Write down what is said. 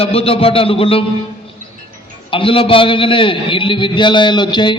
డబ్బుతో పాటు అనుకున్నాం. అందులో భాగంగానే ఇన్ని విద్యాలయాలు వచ్చాయి.